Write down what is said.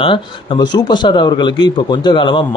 நம்ம super star அவர்களுக்கு இப்போ கொஞ்ச காலமாக